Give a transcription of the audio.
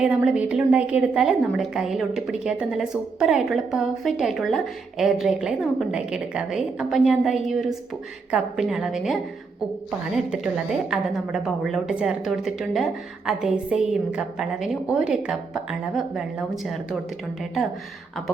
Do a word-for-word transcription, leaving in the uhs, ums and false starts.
നമ്മൾ വീട്ടിലുണ്ടാക്കിയെടുത്താൽ നമ്മുടെ കയ്യിൽ ഒട്ടിപ്പിടിക്കാത്ത നല്ല സൂപ്പറായിട്ടുള്ള പെർഫെക്റ്റ് ആയിട്ടുള്ള air dry clay നമുക്ക് ഉണ്ടാക്കിയെടുക്കാവേ. അപ്പം ഞാൻ ദാ ഈ ഒരു സ്പൂ കപ്പിനളവിന് ഉപ്പാണ് എടുത്തിട്ടുള്ളത്. അത് നമ്മുടെ ബൗളിലോട്ട് ചേർത്ത് കൊടുത്തിട്ടുണ്ട്. അതേ സെയിം കപ്പ് അളവിന് ഒരു കപ്പ് അളവ് വെള്ളവും ചേർത്ത് കൊടുത്തിട്ടുണ്ട് കേട്ടോ. അപ്പോൾ.